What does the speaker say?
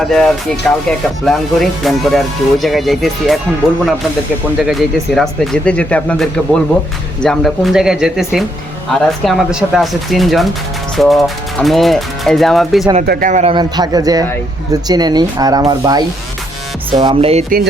আর কি কালকে একটা প্ল্যান করি, প্ল্যান করে আর কি ওই জায়গায় যাইতেছি। এখন বলবো না আপনাদেরকে কোন জায়গায় যাইতেছি, রাস্তায় যেতে যেতে আপনাদেরকে বলবো যে আমরা কোন জায়গায় যেতেছি। আর আজকে আমাদের সাথে আছে তিনজন। সো আমি এই যে আমার পিছনে তো ক্যামেরাম্যান থাকে যে চিনে নি, আর আমার ভাই। সো আমরা এই তিনজন।